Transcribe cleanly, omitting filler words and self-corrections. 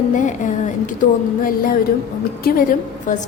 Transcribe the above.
തന്നെ എനിക്ക് തോന്നുന്നു എല്ലാവരും മിക്കവരും ഫസ്റ്റ്.